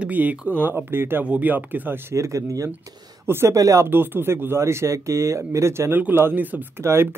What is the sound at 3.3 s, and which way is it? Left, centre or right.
Speech, right.